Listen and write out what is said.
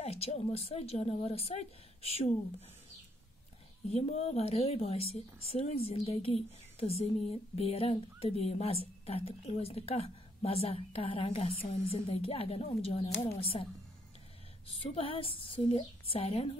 اَسہِ چھِ یِمو سۭتۍ، جاناوارو سۭتۍ شوٗب۔ یِمو ورٲے باسہِ سٲنۍ زندگی تہٕ زٔمیٖن بے رنٛگ تہٕ بے مَزٕ۔ تَتھ روزِ نہٕ کانٛہہ مَزا، کانٛہہ رنٛگا سانہِ زندگی، اگر نہٕ یِم جاناوار آسَن۔ صُبحس سُلہِ ژرٮ۪ن۔